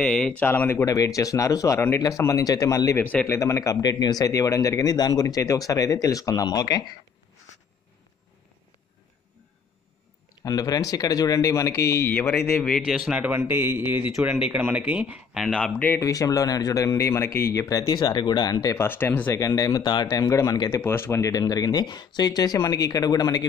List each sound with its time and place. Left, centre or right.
0.0 s speech: centre
0.4 s speech: left
0.8 s speech: left
3.0 s speech: centre
3.3 s speech: left
3.8 s speech: left
10.4 s speech: left
12.1 s speech: left
12.6 s speech: centre
13.2 s a man's voice: right; by 15.4 s centre
16.0 s speech: left
18.8 s speech: left
19.3 s speech: left
20.2 s speech: left